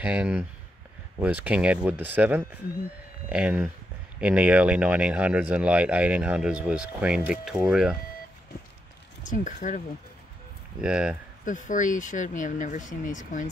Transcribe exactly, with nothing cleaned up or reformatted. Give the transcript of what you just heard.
Ten was King Edward the Seventh, Mm-hmm. and in the early nineteen hundreds and late eighteen hundreds was Queen Victoria. It's incredible. Yeah. Before you showed me, I've never seen these coins.